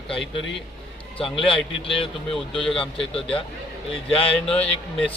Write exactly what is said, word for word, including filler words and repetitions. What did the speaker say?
काहीतरी चांगले आय टीतले तुम्ही उद्योजक आमच्या इथं द्या, ज्या यानं एक मेसेज.